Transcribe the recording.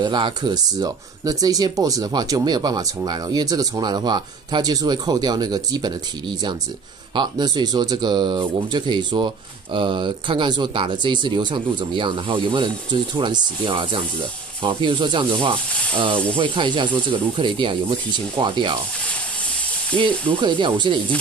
拉克斯哦。那这些 BOSS 的话就没有办法重来了，因为这个重来的话，它就是会扣掉那个基本的体力这样子。好，那所以说这个我们就可以说，看看说打的这一次流畅度怎么样，然后有没有人就是突然死掉啊这样子的。好，譬如说这样子的话，我会看一下说这个卢克雷蒂亚有没有提前挂掉，因为卢克雷蒂亚我现在已经。